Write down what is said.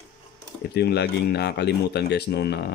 Ito yung laging nakakalimutan guys, no, na.